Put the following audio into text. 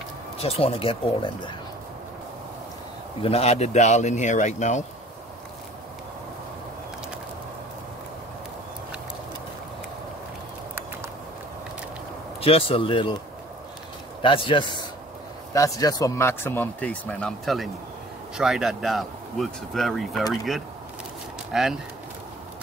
Just want to get all in there. You're going to add the dal in here right now. Just a little. That's just for maximum taste, man. I'm telling you. Try that dal. Works very, very good. And